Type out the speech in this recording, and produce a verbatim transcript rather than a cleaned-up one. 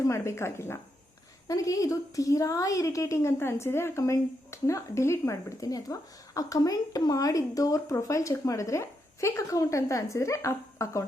ಮಾಡಬೇಕಾಗಿಲ್ಲ. ನನಗೆ ಇದು ತೀರಾ ಇರಿಟೇಟಿಂಗ್ ಅಂತ ಅನಿಸಿದರೆ ಆ ಕಮೆಂಟ್ನ ಡಿಲೀಟ್ ಮಾಡಿಬಿಡ್ತೀನಿ. ಅಥವಾ ಆ ಕಮೆಂಟ್ ಮಾಡಿದ್ದವ್ರ ಪ್ರೊಫೈಲ್ ಚೆಕ್ ಮಾಡಿದ್ರೆ ಫೇಕ್ ಅಕೌಂಟ್ ಅಂತ ಅನಿಸಿದರೆ ಆ ಅಕೌಂಟ್.